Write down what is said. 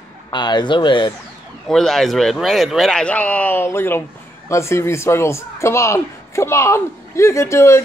Eyes are red. Where are the eyes red? Red, red eyes. Oh, look at him. Let's see if he struggles. Come on. Come on. You can do it.